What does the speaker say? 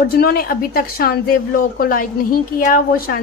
और जिन्होंने अभी तक शानज़ेब व्लॉग को लाइक नहीं किया वो शान।